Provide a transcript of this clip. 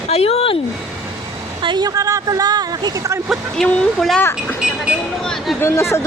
Ayun! Ayun yung karatula. Nakikita ko yung pula. Doon na sa.